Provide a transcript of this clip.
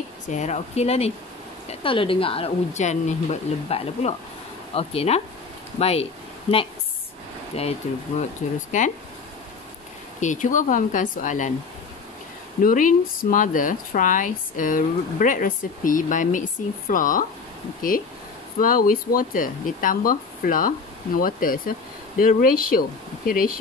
Saya harap okey lah ni. Tak tahulah dengar hujan ni lebat lah pula. Okey nah. Baik. Next. Saya teruskan. Okey, cuba fahamkan soalan. Nurin's mother tries a bread recipe by mixing flour, okay, flour with water. Ditambah flour dengan water. So, the ratio, okay, ratio.